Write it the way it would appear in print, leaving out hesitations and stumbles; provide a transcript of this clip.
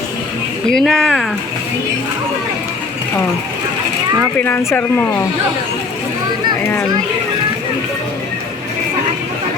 Yun na. Oh. Mga pinanser mo. Ayan.